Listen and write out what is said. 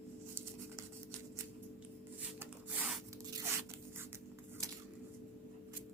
(no speech)